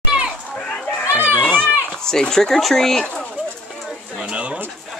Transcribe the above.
How's it going? Say trick or treat. Want another one?